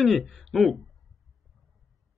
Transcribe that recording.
Ну.